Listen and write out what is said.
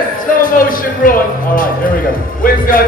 Slow motion run. All right, here we go. Wins the.